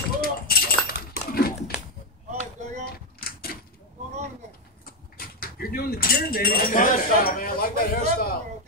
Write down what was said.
All right, Doug, what's going on in there? You're doing the cheering, baby. I like that hairstyle, man. I like that hairstyle.